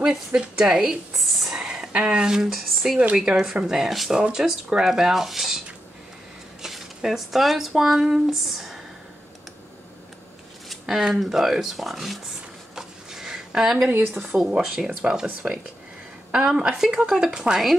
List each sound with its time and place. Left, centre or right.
0.0 s a woman's voice: centre
6.6 s speech: centre
10.7 s speech: centre
12.7 s a sound: centre
14.4 s speech: centre